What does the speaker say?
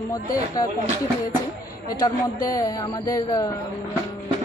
মধ্যে একটা কমিটি হয়েছে। এটার মধ্যে আমাদের।